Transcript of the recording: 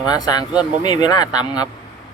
ว่าสร้างส่วนบ่มีเวลาตำครับ